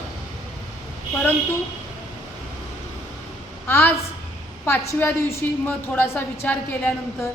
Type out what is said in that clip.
परंतु आज पाचव्या दिवशी मग थोडासा विचार केल्यानंतर.